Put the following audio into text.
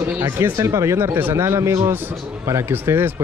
Aquí está el pabellón artesanal, amigos, para que ustedes